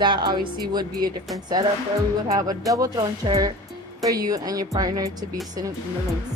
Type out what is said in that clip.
That obviously would be a different setup where we would have a double throne chair for you and your partner to be sitting in the main.